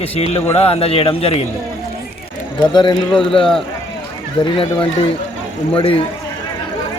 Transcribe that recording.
షీల్డ్లు కూడా అందజేయడం జరిగింది. గత 2 రోజుల జరిగినటువంటి ఉమ్మడి.